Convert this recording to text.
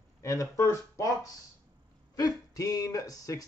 And the first box, 15-16.